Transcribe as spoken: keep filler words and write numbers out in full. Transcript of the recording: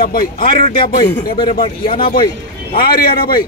డెబ్బై ఆరు డెబ్బై డెబ్బై రూపాయలు ఎనభై ఆరు ఎనభై.